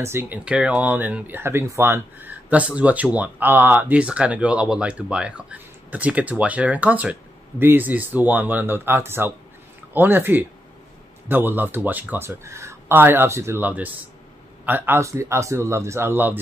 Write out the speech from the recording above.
And carry on and having fun. That's what you want. This is the kind of girl I would like to buy the ticket to watch her in concert. This is the one of the artists out, only a few that would love to watch in concert. I absolutely love this. I absolutely, absolutely love this. I love this.